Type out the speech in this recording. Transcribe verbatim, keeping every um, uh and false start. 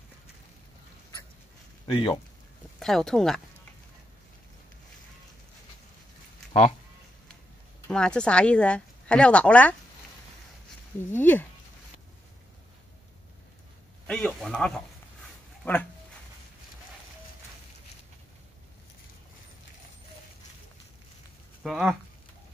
哎呦，它有痛感。好。妈，这啥意思？还撂倒了？咦！哎呦，我拿草，过来。等啊。